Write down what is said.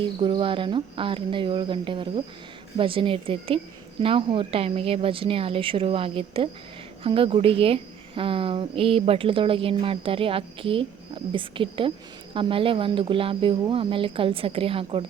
ಗುರುವಾರನೂ 6ರಿಂದ 7 ಗಂಟೆವರೆಗೂ ಭಜನೆ ಇರ್ತೈತಿ. ನಾವು ಹೋದ ಟೈಮಿಗೆ ಭಜನೆ ಅಲ್ಲೇ ಶುರುವಾಗಿತ್ತು. ಹಂಗೆ ಗುಡಿಗೆ ಈ ಬಟ್ಲದೊಳಗೆ ಏನು ಮಾಡ್ತಾರೆ, ಅಕ್ಕಿ, ಬಿಸ್ಕಿಟ್, ಆಮೇಲೆ ಒಂದು ಗುಲಾಬಿ ಹೂವು, ಆಮೇಲೆ ಕಲ್ಲು ಸಕ್ಕರೆ ಹಾಕೊಡ್ತಾರೆ.